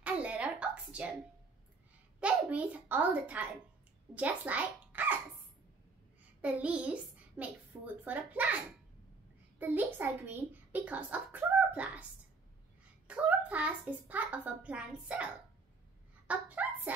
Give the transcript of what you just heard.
And let out oxygen. They breathe all the time, just like us. The leaves make food for the plant. The leaves are green because of chloroplast. Chloroplast is part of a plant cell. A plant cell